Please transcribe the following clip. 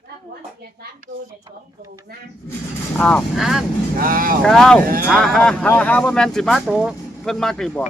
อ้าว เก้า ฮ่า ฮ่า ฮ่า ฮ่า บ่แม่นสิมาโตเพิ่นมักนี่บ่